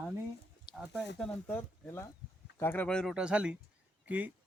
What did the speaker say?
आणि आता याच्यानंतर याला काकराबाळी रोटा झाली की.